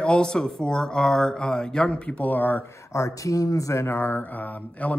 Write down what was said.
Also for our young people, our teens and our elementary.